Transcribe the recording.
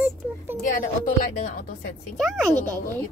Dia ada auto light dengan auto sensing. Jangan dekat dia. You.